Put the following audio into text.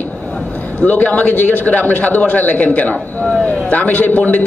লোকে আমাকে জিজ্ঞেস করে আপনি সাধু ভাষায় লেখেন কেন? তা আমি সেই পণ্ডিত।